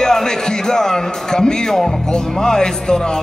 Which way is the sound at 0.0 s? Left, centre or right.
Centre.